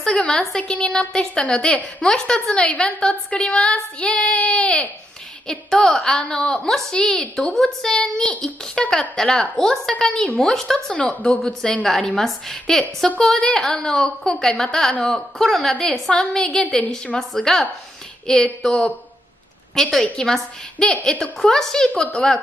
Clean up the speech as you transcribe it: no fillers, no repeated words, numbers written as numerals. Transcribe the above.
すぐ満席になってきたので、もう一つのイベントを作ります。イエーイ。もし動物園に行きたかったら、大阪にもう一つの動物園があります。で、そこで、今回また、コロナで3名限定にしますが、行きます。で、詳しいことは、